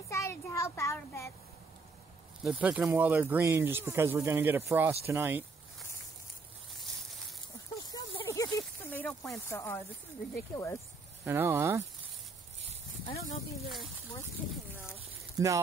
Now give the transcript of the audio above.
Decided to help out a bit. They're picking them while they're green just because we're going to get a frost tonight. Look how many of these tomato plants there are. This is ridiculous. I know, huh? I don't know if these are worth picking, though. No.